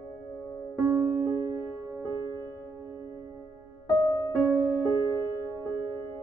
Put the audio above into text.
(no speech)